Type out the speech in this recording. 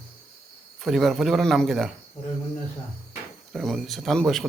পরিবারের নাম কিনা? রহিমুন্নেসা। তান বয়স?